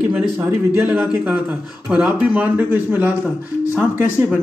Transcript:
कि मैंने सारी विद्या लगा के कहा था और आप भी मान रहे हो कि इसमें लाल था, सांप कैसे बन?